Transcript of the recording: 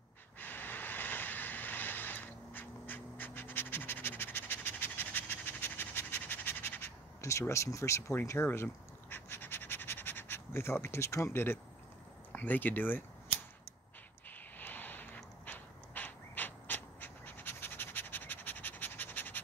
Just arrest them for supporting terrorism. They thought because Trump did it, they could do it.